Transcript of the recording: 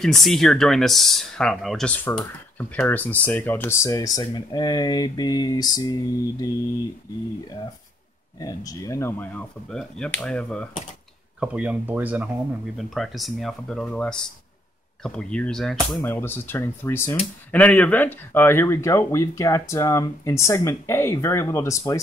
You can see here during this, I don't know, just for comparison's sake, I'll just say segment A, B, C, D, E, F, and G. I know my alphabet. Yep, I have a couple young boys at home, and we've been practicing the alphabet over the last couple years, actually. My oldest is turning 3 soon. In any event, here we go. We've got, in segment A, very little displacement.